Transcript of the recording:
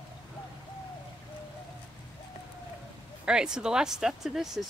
All right, so the last step to this is